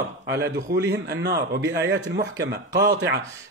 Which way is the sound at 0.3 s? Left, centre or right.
Right.